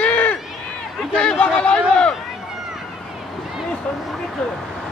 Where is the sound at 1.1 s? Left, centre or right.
Left.